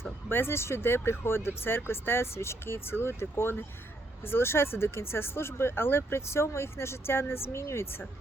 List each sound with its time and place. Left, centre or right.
0.3 s speech: left